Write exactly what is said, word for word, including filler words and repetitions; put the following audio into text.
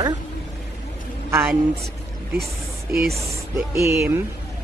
And this is the aim.